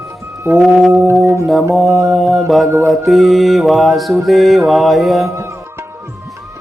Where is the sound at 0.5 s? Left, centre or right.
Centre.